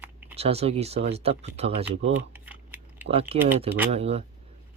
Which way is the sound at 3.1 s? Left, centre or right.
Centre.